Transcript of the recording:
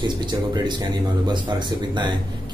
इस पिक्चर को प्रोड्यूस किया नहीं मालूम, बस फर्क सिर्फ इतना है।